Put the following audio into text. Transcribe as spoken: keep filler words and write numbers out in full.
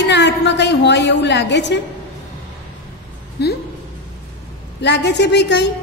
હાથમાં કંઈ હોય એવું લાગે છે? હમ લાગે છે ભાઈ કંઈ?